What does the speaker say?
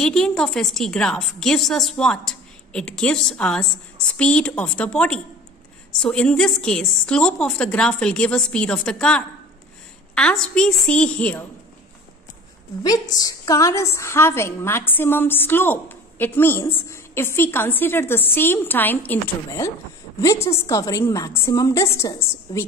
Gradient of ST graph gives us what? It gives us speed of the body. So in this case, slope of the graph will give us speed of the car. As we see here, which car is having maximum slope? It means if we consider the same time interval, which is covering maximum distance, we